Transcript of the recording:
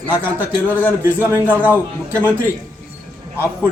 నాకంత తెలియదు కానీ బిజ్గ వెంగళరావు ముఖ్యమంత్రి అప్పుడు.